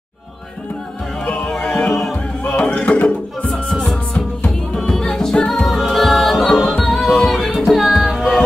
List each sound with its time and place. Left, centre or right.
1.2 s music: left
1.5 s music: centre
2.5 s music: left
4.7 s music: centre
5.7 s music: centre